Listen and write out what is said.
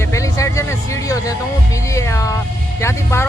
પેલી સાઈડ છે ને સીડીઓ છે, તો હું બીજી ત્યાંથી બાર.